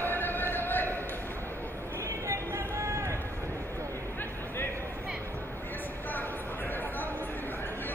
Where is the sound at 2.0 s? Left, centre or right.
Right.